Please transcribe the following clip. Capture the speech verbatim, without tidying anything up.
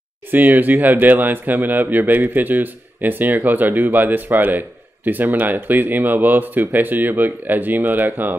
Seniors, you have deadlines coming up. Your baby pictures and senior quotes are due by this Friday, December ninth. Please email both to pacer yearbook at gmail dot com.